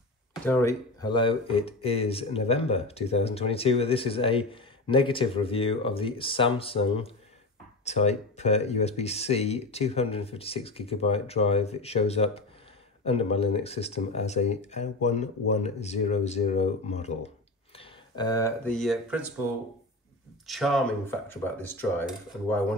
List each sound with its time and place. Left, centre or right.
0.5 s speech: centre
20.4 s speech: centre